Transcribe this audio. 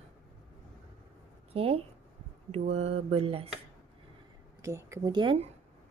Okey, 12. Okey, kemudian.